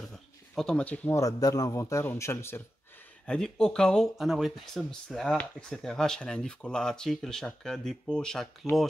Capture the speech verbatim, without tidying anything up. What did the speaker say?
Automatiquement راه دار l'inventaire ومشى le serveur. هادي au cas où أنا بغيت نحسب السلعة et cetera، شحال عندي في كل article، chaque dépôt، chaque lot.